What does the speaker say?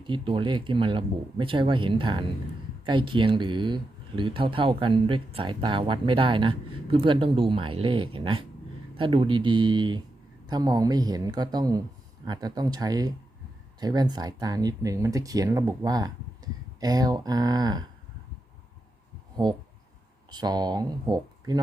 ที่ตัวเลขที่มันระบุ ไม่ใช่ว่าเห็นฐานใกล้เคียงหรือเท่าๆกันด้วยสายตาวัดไม่ได้นะ เพื่อนๆต้องดูหมายเลขเห็นไหม ถ้าดูดีๆ ถ้ามองไม่เห็นก็ต้องอาจจะต้องใช้แว่นสายตานิดหนึ่งมันจะเขียนระบุว่า LR 626พี่น้อง